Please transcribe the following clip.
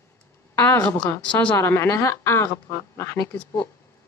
Arbre شجرة معناها arbre، راح نكتبو.